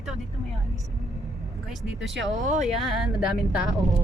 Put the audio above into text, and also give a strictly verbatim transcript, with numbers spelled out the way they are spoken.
Dito, dito may alis. Guys, dito siya. Oh, yan. Madaming tao.